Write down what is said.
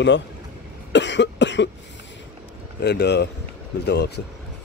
ना एंड मिलता हूँ आपसे।